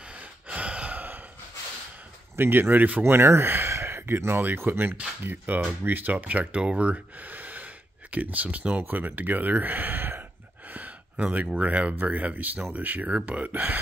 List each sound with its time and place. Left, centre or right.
0.1 s gasp: right
0.9 s a sound: right
2.3 s speech: right
3.0 s speech: right
5.2 s speech: right
10.7 s speech: right